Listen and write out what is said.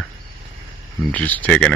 I'm just taking a